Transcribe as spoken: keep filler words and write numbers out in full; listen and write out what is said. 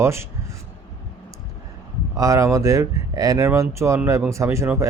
দশ। আর আমাদের এন এর মান চুয়ান্ন এবং সামেশন অফ।